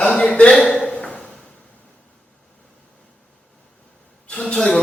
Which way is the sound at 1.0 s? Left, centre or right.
Left.